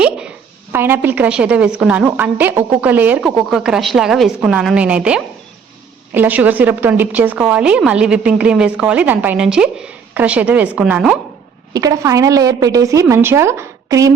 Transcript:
Pineapple crush అయితే వేసుకున్నాను. అంటే ఒక్కొక్క లేయర్కి ఒక్కొక్క క్రష్ లాగా వేసుకున్నాను నేనైతే. ఇలా షుగర్ సిరప్తో డిప్ చేసుకోవాలి, మళ్ళీ విప్పింగ్ క్రీమ్ వేసుకోవాలి, దానిపైనుంచి క్రష్ అయితే వేసుకున్నాను. ఇక్కడ ఫైనల్ లేయర్ పెట్టేసి మంచిగా క్రీమ్.